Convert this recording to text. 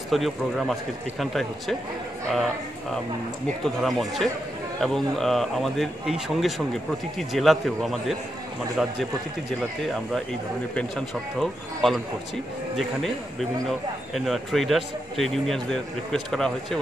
স্তরীয় programme আজকে এখানটায় হচ্ছে মুক্তধারা মঞ্চে, এবং আমাদের এই সঙ্গে সঙ্গে প্রতিটি জেলাতেও আমাদের রাজ্যে প্রতিটি জেলাতে আমরা এই ধরনের পেনশন সপ্তাহ পালন করছি, যেখানে বিভিন্ন ট্রেডার্স, ট্রেড ইউনিয়নসদের রিকোয়েস্ট করা হয়েছে।